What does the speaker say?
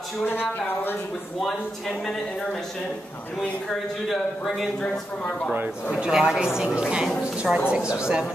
2.5 hours with one 10-minute intermission, and we encourage you to bring in drinks from our bar. Right. We tried 6 or 7.